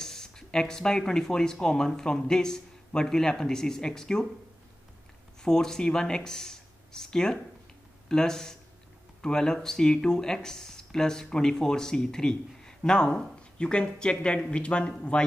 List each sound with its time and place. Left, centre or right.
0.0 s speech: centre
5.4 s speech: centre